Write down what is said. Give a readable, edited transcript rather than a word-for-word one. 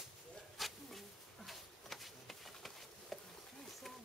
Yeah.